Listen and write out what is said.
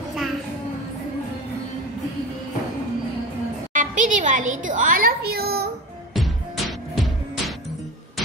Happy Diwali to all of you.